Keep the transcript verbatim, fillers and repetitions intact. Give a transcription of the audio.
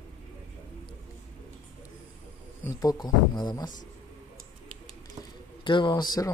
Un poco, nada más. ¿Qué vamos a hacer?